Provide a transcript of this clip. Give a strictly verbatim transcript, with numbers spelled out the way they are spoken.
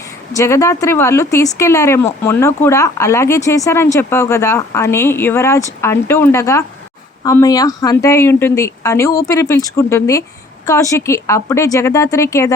జగదాత్రి వాళ్ళు తీసుకెళ్లారేమో, మొన్న కూడా అలాగే చేశారని చెప్పావు కదా అని యువరాజ్ అంటూ ఉండగా, అమ్మయ్య అంతే అయి ఉంటుంది అని ఊపిరి పీల్చుకుంటుంది కౌశికి. అప్పుడే జగదాత్రి కేదార్.